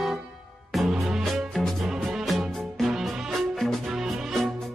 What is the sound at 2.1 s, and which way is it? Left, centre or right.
Music, centre.